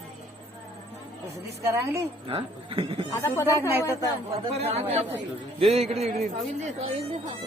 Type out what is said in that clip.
पुसलीस का रांगली? हा? आता टाक नाही तर पदर. दे इकडे इकडे.